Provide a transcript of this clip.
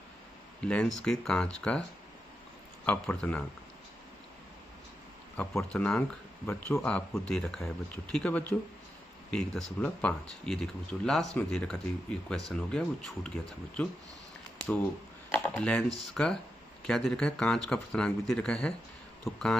Lens के कांच का अपवर्तनांक, अपवर्तनांक बच्चों आपको दे रखा है बच्चों, ठीक है बच्चों, 1.5। ये देखो बच्चों लास्ट में दे रखा था, ये क्वेश्चन हो गया, वो छूट गया था बच्चों। तो लेंस का क्या दे रखा है, कांच का अपवर्तनांक भी दे रखा है, तो कांच।